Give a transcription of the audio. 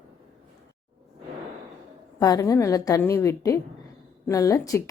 பாருங்கள், நல்லா தண்ணி விட்டு நல்லா சிக்கன்.